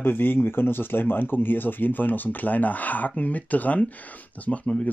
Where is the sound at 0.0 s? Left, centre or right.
Left.